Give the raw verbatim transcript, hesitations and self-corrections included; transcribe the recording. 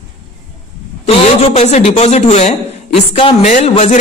तो ये जो पैसे डिपॉजिट हुए हैं, इसका मेल वजीर।